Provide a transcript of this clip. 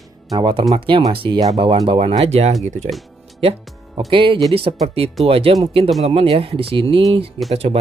Nah, watermarknya masih ya bawaan-bawaan aja gitu coy ya. Oke, jadi seperti itu aja mungkin teman-teman ya. Di sini kita coba